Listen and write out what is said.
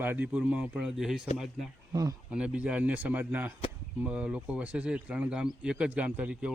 બાદીપુરમાં પણ દેહી સમાજના અને બીજા અન્ય સમાજના લોકો વસે છે. ત્રણ ગામ એક જ ગામ તરીકે.